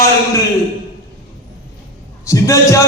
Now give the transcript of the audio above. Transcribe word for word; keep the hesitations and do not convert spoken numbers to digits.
என்று சின்னசாமி.